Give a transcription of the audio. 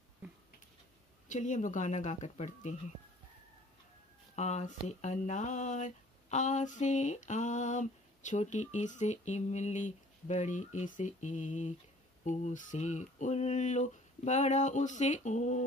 चलिए हम लोग गाना गाकर पढ़ते हैं। आ से अनार, आ से आम, छोटी ई से इमली, बड़ी ई से ईख, ऊ से उल्लू, बड़ा ऊ से।